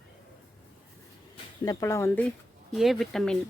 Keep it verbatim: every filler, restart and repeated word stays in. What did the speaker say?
இந்த பழம் வந்து ஏ விட்டமின்.